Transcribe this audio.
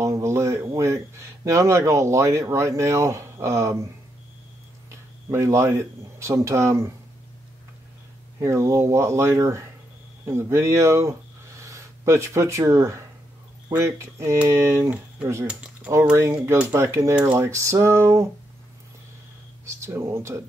Long of a wick. Now I'm not going to light it right now. May light it sometime here a little while later in the video. But you put your wick in, there's a O-ring, goes back in there like so. Still want that.